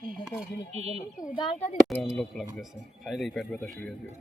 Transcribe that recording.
কিন্তু ডালটা লোক লাগতেছে, খাইলেই পেট ব্যথা শুরু হয়ে যাবে।